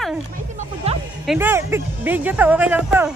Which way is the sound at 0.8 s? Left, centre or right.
Right.